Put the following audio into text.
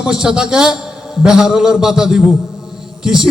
সমস্যা থাকে, বেহার অলর ভাতা দিবো। কৃষি।